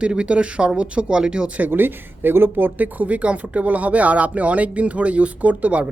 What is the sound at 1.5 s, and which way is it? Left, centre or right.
Speech, right.